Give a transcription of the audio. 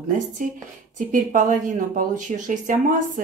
Теперь половину получившейся массы.